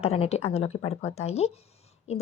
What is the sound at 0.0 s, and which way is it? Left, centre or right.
Speech, left.